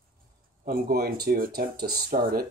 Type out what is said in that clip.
I'm going to attempt to start it.